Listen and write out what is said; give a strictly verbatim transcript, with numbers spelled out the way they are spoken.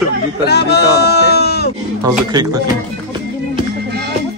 Dito, dito. How's the cake looking?